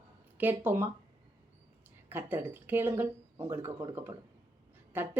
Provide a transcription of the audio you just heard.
கேட்போமா? கர்த்தரிடத்தில் கேளுங்கள், உங்களுக்கு கொடுக்கப்படும். தட்டு.